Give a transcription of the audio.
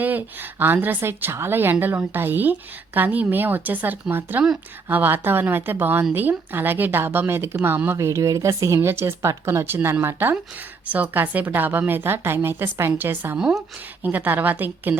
Andhra side చాలా ఎండలు ఉంటాయి, కానీ మేము వచ్చేసరికి మాత్రం ఆ వాతావరణం అయితే బాగుంది. అలాగే డాబా మీదకి మా అమ్మ వేడివేడిగా సేమియా చేసి పట్టుకొని వచ్చిందనమాట. సో కాసేపు డాబా మీద టైం అయితే స్పెండ్ చేసాము. ఇంకా తర్వాత కింద.